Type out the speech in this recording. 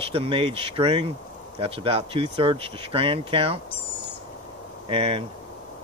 Custom made string, that's about 2/3 the strand count, and